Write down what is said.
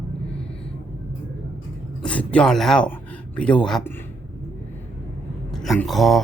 สุดยอดแล้ว พี่ดูครับ หลังคอ